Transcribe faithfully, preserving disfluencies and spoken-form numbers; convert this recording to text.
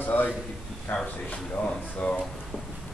I like to keep the conversation going, so.